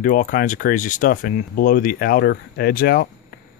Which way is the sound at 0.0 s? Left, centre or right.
Left.